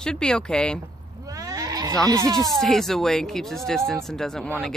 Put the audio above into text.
Should be okay. As long as he just stays away and keeps his distance and doesn't want to get